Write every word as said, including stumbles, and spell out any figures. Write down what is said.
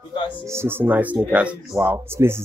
sixty-nine sneakers. Wow, this place is